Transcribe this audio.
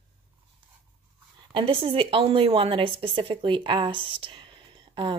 And this is the only one that I specifically asked.